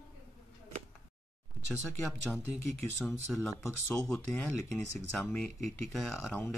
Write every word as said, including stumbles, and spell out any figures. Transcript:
जैसा कि आप जानते हैं कि क्वेश्चंस लगभग सौ होते हैं, लेकिन इस एग्जाम में अस्सी का अराउंड।